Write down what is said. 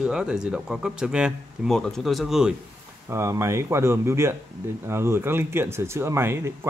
Chữa tại didongcaocap.vn. Thì một là chúng tôi sẽ gửi máy qua đường bưu điện, gửi các linh kiện sửa chữa máy qua.